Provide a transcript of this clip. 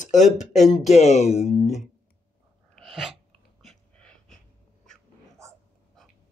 Up and down.